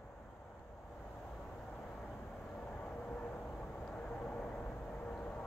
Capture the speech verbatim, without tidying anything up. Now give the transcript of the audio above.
(no speech)